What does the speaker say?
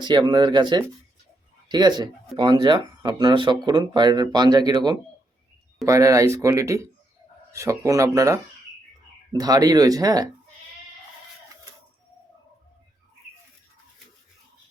আপনাদের কাছে, ঠিক আছে। পাঞ্জা আপনারা শখ করুন, পায়রার পাঞ্জা কীরকম, পায়রার আইস কোয়ালিটি শখ করুন আপনারা। ধাড়ি রয়েছে, হ্যাঁ।